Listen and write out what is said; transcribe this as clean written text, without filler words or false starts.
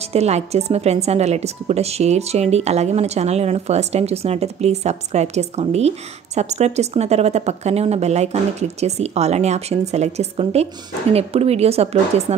నచ్చితే లైక్ చేసి మీ friends and రిలేటివ్స్కి కూడా షేర్ చేయండి. అలాగే మన ఛానల్ ఎవరైనా ఫస్ట్ టైం చూస్తున్నట్టయితే ప్లీజ్ సబ్స్క్రైబ్ చేసుకోండి. సబ్స్క్రైబ్ చేసుకున్న తర్వాత పక్కనే ఉన్న బెల్ ఐకాన్ని క్లిక్ చేసి ఆల్ అనే ఆప్షన్ సెలెక్ట్ చేసుకుంటే నేను ఎప్పుడు వీడియోస్ అప్లోడ్ చేసినా.